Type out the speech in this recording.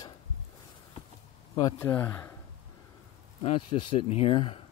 But that's just sitting here.